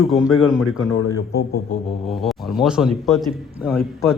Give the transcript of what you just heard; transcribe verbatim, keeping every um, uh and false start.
ಗೊಂಬೆಗಳು ಮಡಿಕೊಂಡವಳು. ಯಪ್ಪೋ, ಆಲ್ಮೋಸ್ಟ್ ಒಂದು ಇಪ್ಪತ್ತು ಇಪ್ಪತ್ತು.